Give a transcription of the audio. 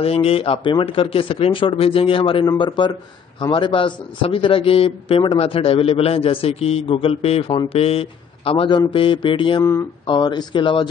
देंगे। आप पेमेंट करके स्क्रीनशॉट भेजेंगे हमारे नंबर पर। हमारे पास सभी तरह के payment method available हैं, जैसे कि गूगल पे, फ़ोन पे, अमेज़न पे, पेटीएम और इसके अलावा।